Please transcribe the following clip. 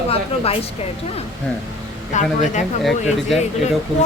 মাত্র 22 ক্যারেট। হ্যাঁ। হ্যাঁ, এখানে দেখেন একটা ডিজাইন, এটাও খুবই।